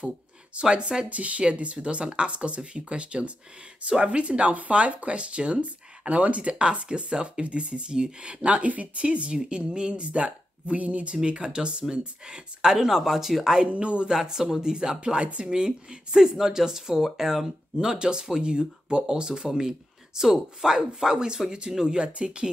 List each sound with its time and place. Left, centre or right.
0.6 s speech: right
1.1 s speech: right
11.2 s speech: right
12.7 s speech: centre
13.7 s speech: right
14.0 s speech: centre